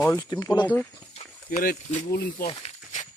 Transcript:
Ayos din pala to. Kirit, naguling pa.